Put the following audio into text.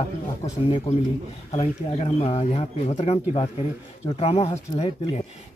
आपको सुनने को मिली। हालांकि अगर हम यहाँ पे वतरगाम की बात करें, जो ट्रामा हॉस्पिटल है।